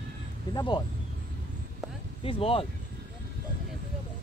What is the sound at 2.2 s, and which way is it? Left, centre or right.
Speech, left.